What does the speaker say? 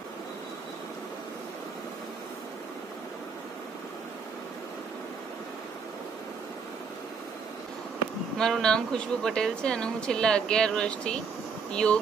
મારું નામ ખુશ્બુ પટેલ છે અને હું છેલ્લા 11 વર્ષથી યોગ.